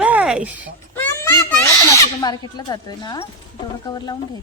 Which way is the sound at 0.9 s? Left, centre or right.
Centre.